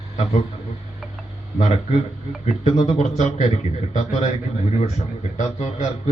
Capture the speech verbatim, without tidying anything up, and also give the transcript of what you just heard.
അപ്പൊ നറുക്ക് കിട്ടുന്നത് കുറച്ചാൾക്കായിരിക്കും, കിട്ടാത്തവരായിരിക്കും ഭൂരിപക്ഷം. കിട്ടാത്തവർക്കാർക്കും.